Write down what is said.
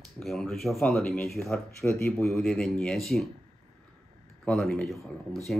OK，我们只需要放到里面去，它这个底部有一点点粘性，放到里面就好了。我们先。